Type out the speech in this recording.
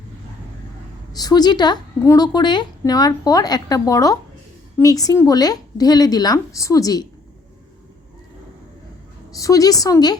সুজিটা গুঁড়ো করে নেওয়ার পর একটা বড় মিক্সিং বলে ঢেলে দিলাম সুজি। সুজির সঙ্গে।